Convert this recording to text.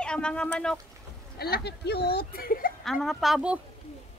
Ang mga manok. Ang laki cute. Ang mga pabo.